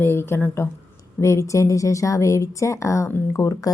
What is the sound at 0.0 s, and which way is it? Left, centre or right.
A woman's voice, left.